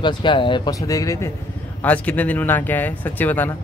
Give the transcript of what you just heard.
बस क्या है, परसों देख रहे थे, आज कितने दिन में नहा के आए सच्ची बताना।